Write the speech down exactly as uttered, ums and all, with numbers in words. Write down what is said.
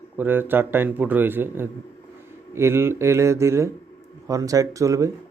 করে চারটা ইনপুট রয়েছে। এল এল এ দিলে হর্ন সাইড চলবে।